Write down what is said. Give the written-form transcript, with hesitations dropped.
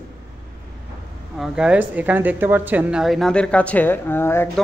Guys, এখানে দেখতে পাচ্ছেন এনাদের কাছে একদম।